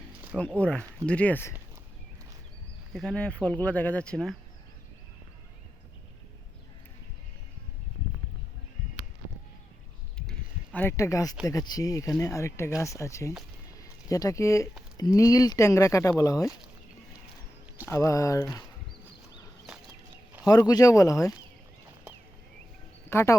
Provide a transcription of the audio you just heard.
এবং ওরা দুটোই আছে। এখানে ফলগুলো দেখা যাচ্ছে না। আরেকটা গাছ দেখাচ্ছি, এখানে আরেকটা গাছ আছে যেটাকে নীল ট্যাংরা কাটা বলা হয়, আবার হরগুজাও বলা হয়, কাটা।